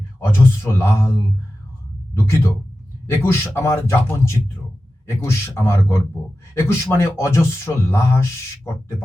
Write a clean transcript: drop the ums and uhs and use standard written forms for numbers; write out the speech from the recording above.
অজস্র লাল, দুঃখিত, 21 আমার যাপন চিত্র, 21 আমার গর্ব, 21 মানে অজস্র লাশ করতে।